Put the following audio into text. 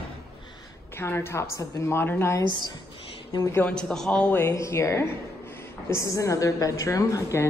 Countertops have been modernized. And we go into the hallway here. This is another bedroom. Again,